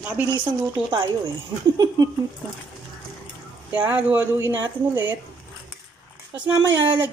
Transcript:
Mabilis ang luto tayo eh. Kaya halu-haluin natin ulit. Tapos mamaya lalagyan.